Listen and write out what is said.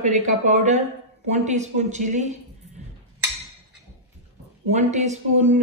Paprika powder, 1 teaspoon chili, 1 teaspoon.